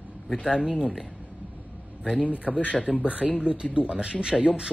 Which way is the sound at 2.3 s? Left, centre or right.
Right.